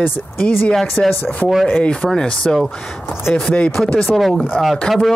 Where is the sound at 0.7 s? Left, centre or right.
Centre.